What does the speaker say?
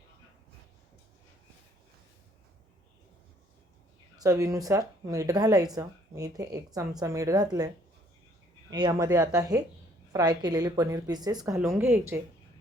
चवीनुसार मीठ घालायचं. मी इथे 1 चमचा मीठ घातलं आहे. यामध्ये आता हे फ्राय केलेले पनीर पीसेस घालून घ्यायचे.